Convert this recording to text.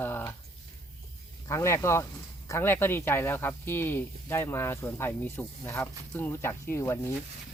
ครั้งแรกก็ดีใจแล้วครับที่ได้มาสวนไผ่มีสุขนะครับเพิ่งรู้จักชื่อวันนี้